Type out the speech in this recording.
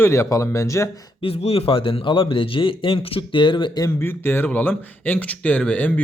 Şöyle yapalım bence. Biz bu ifadenin alabileceği en küçük değeri ve en büyük değeri bulalım. En küçük değeri ve en büyük